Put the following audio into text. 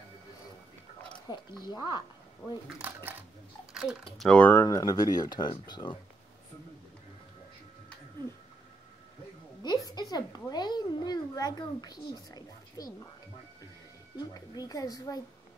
Yeah. Wait. Oh, we're running out of video time, so. This is a brand new Lego piece, I think. Because, like,